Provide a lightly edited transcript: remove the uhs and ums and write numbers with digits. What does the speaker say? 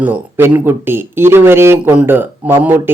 പെൺകുട്ടി. ഇരുവരെയും കൊണ്ട് മമ്മൂട്ടി.